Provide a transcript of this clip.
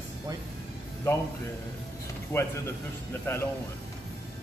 Oui. Donc, quoi dire de plus? Le talon.